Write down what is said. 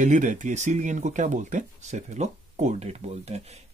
रहती है, इसीलिए इनको क्या बोलते हैं, सेफेलोकॉर्डेट बोलते हैं।